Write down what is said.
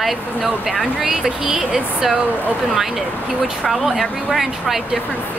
Life with no boundaries, but he is so open-minded. He would travel everywhere and try different